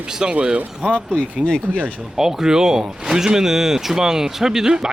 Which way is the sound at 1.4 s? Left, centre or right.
Left.